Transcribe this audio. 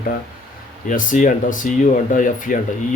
అంట, ఎస్సి అంట, సియు అంట, ఎఫ్ఈ అంట. ఈ.